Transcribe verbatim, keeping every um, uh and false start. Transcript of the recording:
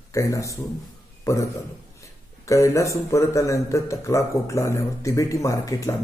कैलासहून परत आलो. कैलासहून परत आल्यानंतर तकलाकोटला आल्यावर तिबेटी मार्केटला.